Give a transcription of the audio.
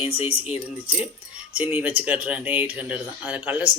என் சைஸுக்கு இருந்துச்சு. சரி நீ வச்சு கட்டுறான்ட்டு 800 தான். அதில் கலர்ஸ்.